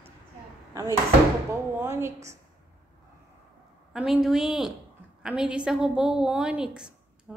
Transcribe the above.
A Melissa roubou o Ônix. Amendoim, a Melissa roubou o Ônix.